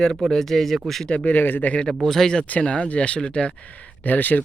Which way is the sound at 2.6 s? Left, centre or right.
Left.